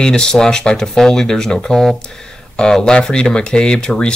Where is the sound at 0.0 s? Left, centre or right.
Centre.